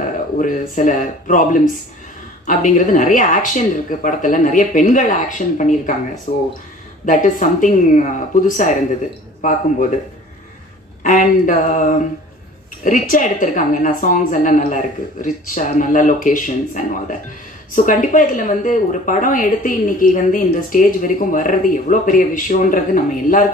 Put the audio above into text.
ஒரு சில ப்ராப்ளம்ஸ் அப்படிங்கிறது. நிறைய ஆக்ஷன் இருக்குது படத்தில், நிறைய பெண்கள் ஆக்ஷன் பண்ணியிருக்காங்க. So that is something புதுசாக இருந்தது பார்க்கும்போது. அண்ட் ரிச்சாக எடுத்திருக்காங்க. நான் சாங்ஸ் எல்லாம் நல்லா இருக்குது, ரிச்சாக நல்லா locations and all that. So கண்டிப்பாக இதில் வந்து ஒரு படம் எடுத்து இன்னைக்கு வந்து இந்த ஸ்டேஜ் வரைக்கும் வர்றது எவ்வளோ பெரிய விஷயன்றது நம்ம எல்லாருக்கும்.